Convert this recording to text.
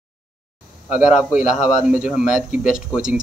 अगर आपको इलाहाबाद में जो है मैथ की बेस्ट कोचिंग।